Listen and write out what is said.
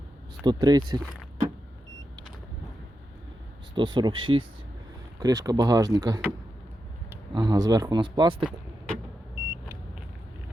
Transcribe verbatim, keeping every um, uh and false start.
сто тридцять, сто сорок шість. Кришка багажника. Ага, зверху у нас пластик.